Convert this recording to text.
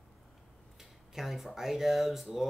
Accounting for items,